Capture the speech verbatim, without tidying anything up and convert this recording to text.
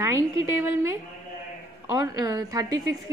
Nine की table में और थर्टी सिक्स।